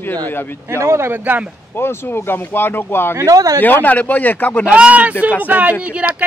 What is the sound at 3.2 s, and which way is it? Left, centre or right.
Speech, right.